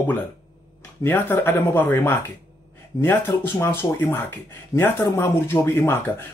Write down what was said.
Bula le. Niŋ i ye a tara Adama Barrow i maŋ a ke, niŋ i ye a tara Ousmane Sow i maŋ a ke, niŋ i ye a tara Mamour Jobe i maŋ a ke.